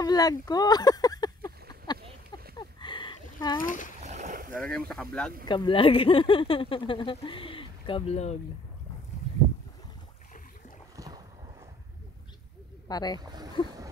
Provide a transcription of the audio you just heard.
Vlog ko. Ha? Lalagay mo sa kablog? Kablog. Kablog. Pare.